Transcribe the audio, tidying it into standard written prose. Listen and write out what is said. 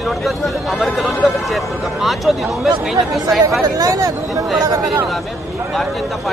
Road का, अमर colony का, फिर जैतपुर का। पांचों दिनों में कहीं ना कहीं शाहीन बाग दिन रहेगा मेरी निगाह में। भारतीय जनता पार्टी।